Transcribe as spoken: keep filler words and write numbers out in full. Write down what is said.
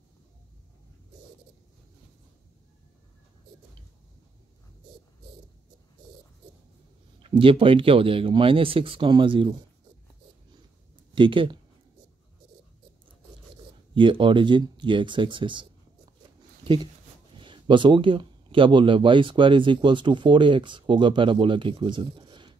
ये पॉइंट क्या हो जाएगा, minus six comma zero, ठीक है। ये ओरिजिन, ये एक्स एक्सिस, ठीक है, बस हो गया। क्या बोल रहा है, y square is equals to four a x होगा पैराबोला के इक्वेशन।